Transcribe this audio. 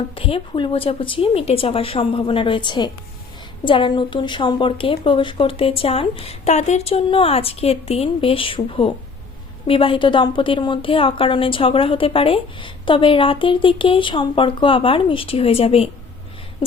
মধ্যে ভুল বোঝাবুঝি মিটে যাওয়ার সম্ভাবনা রয়েছে। যারা নতুন সম্পর্কে প্রবেশ করতে চান তাদের জন্য আজকের দিন বেশ শুভ। বিবাহিত দম্পতির মধ্যে অকারণে ঝগড়া হতে পারে, তবে রাতের দিকে সম্পর্ক আবার মিষ্টি হয়ে যাবে।